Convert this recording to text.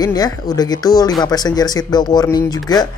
Ya. Udah gitu 5 passenger seat belt warning juga.